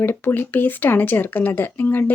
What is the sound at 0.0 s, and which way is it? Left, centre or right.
Speech, left.